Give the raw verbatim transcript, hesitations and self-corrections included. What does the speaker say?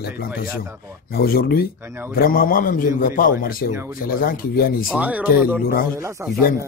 Les plantations. Mais aujourd'hui, vraiment, moi-même, je ne vais pas au marché. C'est les gens qui viennent ici, qui l'orange, qui viennent.